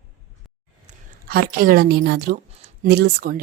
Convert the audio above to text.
ಹರಕೆಗಳನ್ನೇನಾದರೂ ನಿಲ್ಲಿಸ್ಕೊಂಡು.